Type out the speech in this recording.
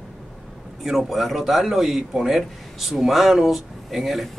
Y uno pueda rotarlo y poner sus manos en el